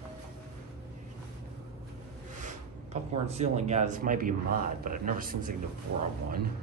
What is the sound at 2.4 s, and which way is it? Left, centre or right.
Speech, centre.